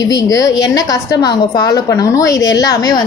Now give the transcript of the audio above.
Living, என்ன custom அவங்க follow பண்ணணும், இது எல்லாமே வந்து.